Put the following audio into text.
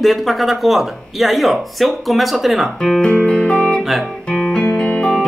Dedo para cada corda. E aí, ó, se eu começo a treinar,